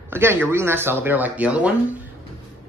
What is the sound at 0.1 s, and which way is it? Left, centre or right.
Speech, centre.